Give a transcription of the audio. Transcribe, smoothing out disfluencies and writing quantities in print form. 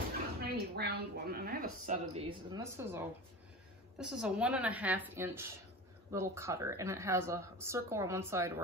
Tiny round one, and I have a set of these, and this is a 1.5 inch little cutter, and it has a circle on one side or